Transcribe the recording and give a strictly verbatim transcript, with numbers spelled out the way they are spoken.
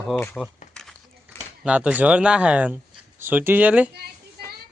હો હો, ના તો જોર ના હે, છૂટી ગયેલી.